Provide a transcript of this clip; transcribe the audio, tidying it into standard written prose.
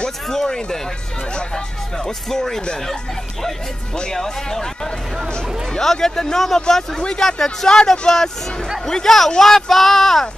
What's fluorine then? What's fluorine then? Well, yeah, what's fluorine? You all get the normal buses. We got the charter bus. We got Wi-Fi.